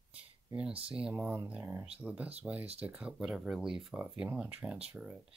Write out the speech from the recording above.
You're going to see them on there. So the best way is to cut whatever leaf off. You don't want to transfer it.